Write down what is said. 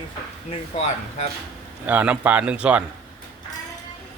หนึ่งก้อนครับ น้ำปลาหนึ่งซ้อน